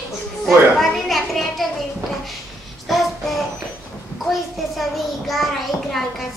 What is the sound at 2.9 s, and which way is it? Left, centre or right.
Child singing, centre.